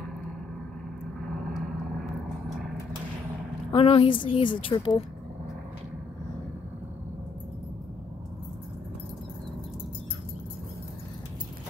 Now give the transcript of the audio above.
Oh no, he's a triple.